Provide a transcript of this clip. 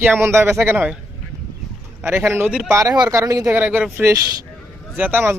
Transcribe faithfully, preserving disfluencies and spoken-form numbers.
কেমন দামে বেচা কেনা হয়। আর এখানে নদীর পাড়ে হওয়ার কারণে কিন্তু এখানে একবারে ফ্রেশ জেতা মাছ।